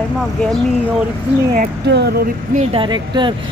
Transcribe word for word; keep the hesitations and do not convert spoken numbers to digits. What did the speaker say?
गैमी और इतने एक्टर और इतने डायरेक्टर।